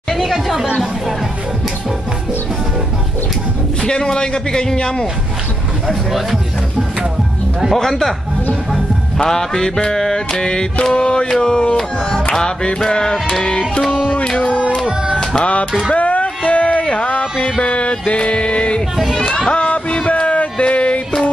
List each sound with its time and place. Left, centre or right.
0.2 s chatter: centre
3.8 s a man's voice: left
9.3 s a man's voice: centre
10.3 s music: left
12.3 s a man's voice: left
15.9 s a sound: left
17.6 s music: left
19.1 s a child's voice: centre
19.5 s music: left